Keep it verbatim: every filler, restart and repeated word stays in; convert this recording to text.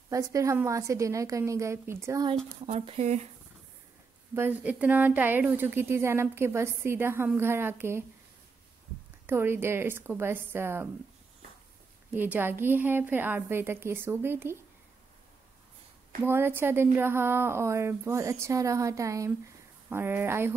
बस फिर हम वहाँ से डिनर करने गए पिज़्ज़ा हट, और फिर बस इतना टायर्ड हो चुकी थी ज़ैनब के बस सीधा हम घर आके थोड़ी देर इसको बस ये जागी है, फिर आठ बजे तक ये सो गई थी। बहुत अच्छा दिन रहा और बहुत अच्छा रहा टाइम, और आई।